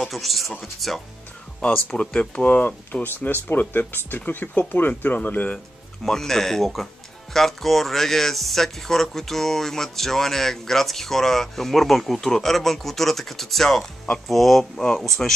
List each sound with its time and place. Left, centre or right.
0.0 s speech: centre
1.6 s speech: centre
2.6 s speech: left
6.0 s speech: centre